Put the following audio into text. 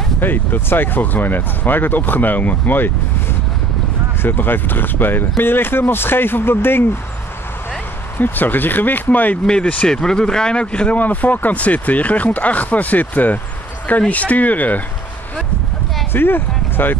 Hé, dat zei ik volgens mij net. Maar ik werd opgenomen. Mooi. Ik zet het nog even terugspelen. Maar je ligt helemaal scheef op dat ding. Je moet zorgen dat je gewicht maar in het midden zit. Maar dat doet Rijn ook. Je gaat helemaal aan de voorkant zitten. Je gewicht moet achter zitten. Kan je niet sturen. Zie je? Ik zei het.